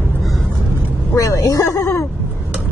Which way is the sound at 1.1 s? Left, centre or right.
Left.